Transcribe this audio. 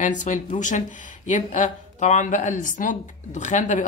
And soil pollution. يبقى طبعا بقى السموج، الدخان ده.